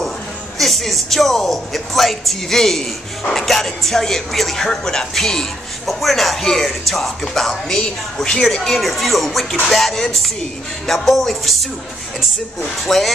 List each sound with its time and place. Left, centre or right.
0.6 s speech: centre
12.8 s speech: centre